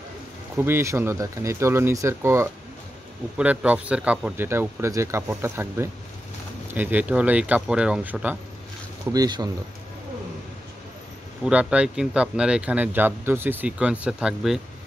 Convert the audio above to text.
খুবই সুন্দর দেখেন। এটা হলো নিচের উপরে টপসের কাপড়, যেটা উপরে যে কাপড়টা থাকবে, এই যে এটা হলো এই কাপড়ের অংশটা, খুবই সুন্দর। পুরাটাই কিন্তু আপনারা এখানে জারদোসি সিকোয়েন্সে থাকবে।